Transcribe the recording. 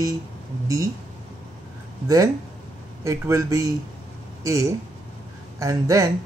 D, then it will be A, and then